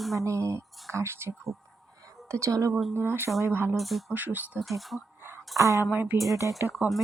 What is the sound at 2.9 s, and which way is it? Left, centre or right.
Speech, right.